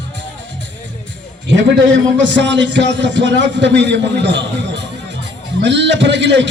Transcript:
എവിടെയും അവസാനിക്കാത്ത പോരാട്ട വീര്യമുണ്ട്. മെല്ലെ പിറകിലേക്ക്.